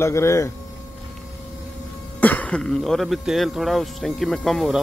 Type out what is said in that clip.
लग रहे हैं। और अभी तेल थोड़ा उस टंकी में कम हो रहा।